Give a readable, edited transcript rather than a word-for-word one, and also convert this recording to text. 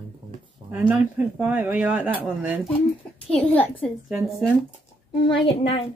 9.5. 9.5. Oh, you like that one then? He likes his Jensen? I get 9.